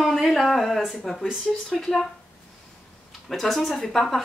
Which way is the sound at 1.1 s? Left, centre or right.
Centre.